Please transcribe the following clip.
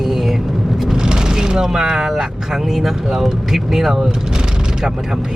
จริงเรามาหลักครั้งนี้เนาะเราทริปนี้เรา กลับมาทำเพ